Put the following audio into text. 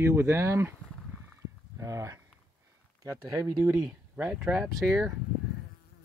With them. Got the heavy duty rat traps here.